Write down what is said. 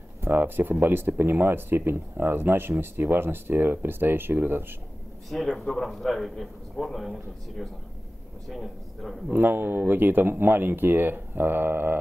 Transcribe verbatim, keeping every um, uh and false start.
Все футболисты понимают степень значимости и важности предстоящей игры завтрашней. Все ли в добром здравии приехали в сборную, нет ли серьезных опасений за здоровье? Ну, какие-то маленькие